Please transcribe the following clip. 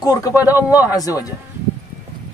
Kepada Allah Azza wa Jalla.